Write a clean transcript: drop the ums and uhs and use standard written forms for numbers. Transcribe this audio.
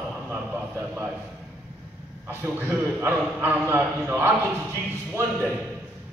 I'm not about that life. I feel good. I'm not, you know, I'll get to Jesus one day.